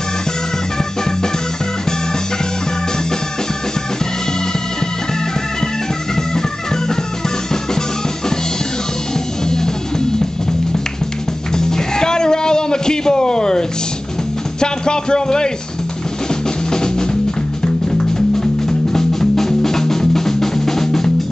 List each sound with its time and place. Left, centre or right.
9.5 s music: centre
11.5 s music: centre
14.6 s speech: centre
16.7 s music: centre